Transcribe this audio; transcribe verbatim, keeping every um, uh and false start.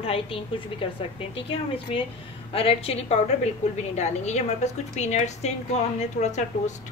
ढाई तीन कुछ भी कर सकते हैं, ठीक है। हम इसमें red chilli powder बिल्कुल भी नहीं डालेंगे। ये हमारे पास कुछ पीनट्स थे, इनको हमने थोड़ा सा टोस्ट।